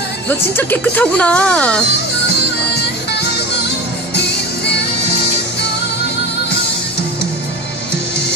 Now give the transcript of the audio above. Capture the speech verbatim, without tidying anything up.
너 진짜 깨끗하구나.